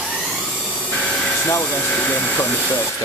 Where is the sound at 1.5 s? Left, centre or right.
Left.